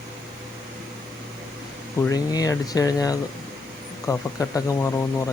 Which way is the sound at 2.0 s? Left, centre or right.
Centre.